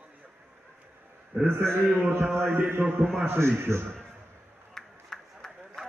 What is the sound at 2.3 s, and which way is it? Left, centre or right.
A man's voice, right.